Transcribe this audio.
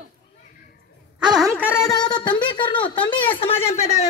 अब हम कर रहे थे तो तम भी करनो, तम भी ये समाजेम पैदा वे।